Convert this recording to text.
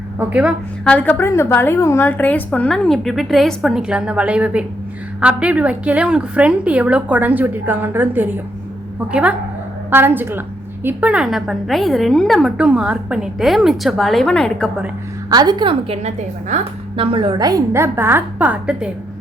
ஓகேவா? அதுக்கப்புறம் இந்த வளைவு உங்களால் ட்ரேஸ் பண்ணால் நீங்கள் இப்படி இப்படி ட்ரேஸ் பண்ணிக்கலாம். அந்த வளைவவே அப்படியே இப்படி வைக்கலே உங்களுக்கு ஃப்ரண்ட் எவ்வளோ குடஞ்சி வெட்டிருக்காங்கன்றது தெரியும். ஓகேவா? வரைஞ்சிக்கலாம். இப்போ நான் என்ன பண்ணுறேன், இது ரெண்டை மட்டும் மார்க் பண்ணிவிட்டு மிச்ச வளைவை நான் எடுக்க போகிறேன். அதுக்கு நமக்கு என்ன தேவைன்னா நம்மளோட இந்த பேக் பார்ட்டு தேவை.